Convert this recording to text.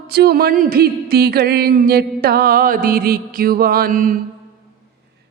ചുമൺഭിത്തികൾ ഞെട്ടാതിരിക്കുവാൻ.